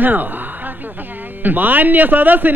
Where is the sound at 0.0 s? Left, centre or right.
Right.